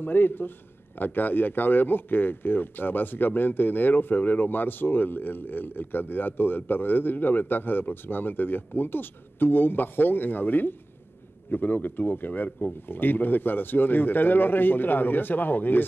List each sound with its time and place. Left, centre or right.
0.0 s a man's voice: left